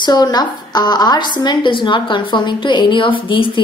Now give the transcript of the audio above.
So now our cement is not conforming to any of these three.